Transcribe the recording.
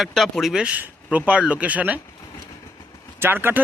একটা পরিবেশ, প্রপার লোকেশনে 4 কাঠা।